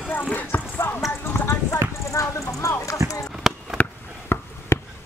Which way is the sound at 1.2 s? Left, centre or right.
Left.